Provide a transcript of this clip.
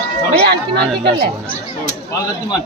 भैया।